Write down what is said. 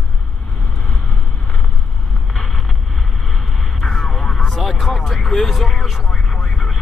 Ça craque, il y a les orages.